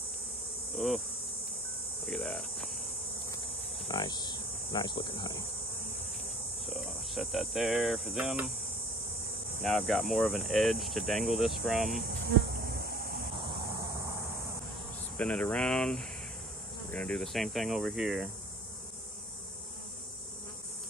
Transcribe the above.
Oh, look at that. Nice, nice looking honey. So I'll set that there for them. Now I've got more of an edge to dangle this from. Spin it around. We're gonna do the same thing over here.